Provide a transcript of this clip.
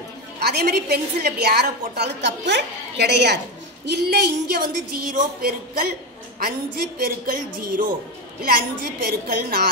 அதே மாதிரி பென்சில் இப்படி யாரோ போட்டாலும் தப்பு கிடையாது. இல்லை இங்கே வந்து 0 பெருக்கல் 5 பெருக்கல் 0 இல்லை 5 பெருக்கல் 4.